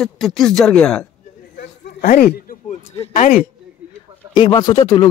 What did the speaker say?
33,000 गया है। अरे अरे एक बात सोचा तू लोग।